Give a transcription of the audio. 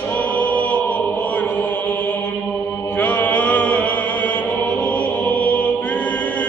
Χερουβίμ.